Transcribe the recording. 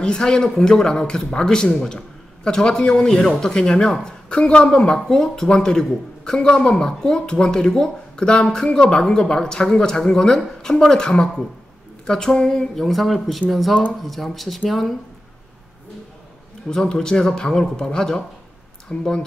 이 사이에는 공격을 안 하고 계속 막으시는 거죠. 그러니까 저 같은 경우는 얘를 어떻게 했냐면 큰 거 한 번 맞고 두 번 때리고, 큰 거 한 번 맞고 두 번 때리고, 그 다음 큰 거 막은 거 작은 거 작은 거는 한 번에 다 맞고. 그러니까 총 영상을 보시면서 이제 한번 보시면 우선 돌진해서 방어를 곧바로 하죠. 한 번,